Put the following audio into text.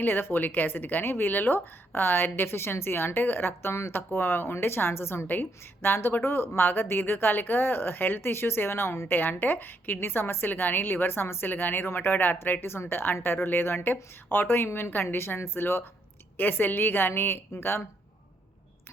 లేదా folic acid కానీ వీళ్ళలో డెఫిషియన్సీ అంటే రక్తం తక్కువ ఉండే ఛాన్సెస్ ఉంటాయి. దాంతోపాటు బాగా దీర్ఘకాలిక హెల్త్ ఇష్యూస్ ఏమైనా ఉంటే, అంటే కిడ్నీ సమస్యలు కానీ, లివర్ సమస్యలు కానీ, రుమటాయిడ్ ఆర్థరైటిస్ అంటారు. లేదు అంటే ఆటో ఇమ్యూన్ కండిషన్స్లో SLE కానీ, ఇంకా.